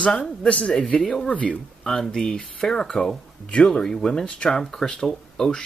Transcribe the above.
On. This is a video review on the Ferico Jewelry Women's Charm Crystal